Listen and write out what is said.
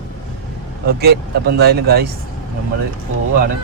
Okay, അപ്പം എന്തായാലും guys നമ്മൾ പോവാണ്.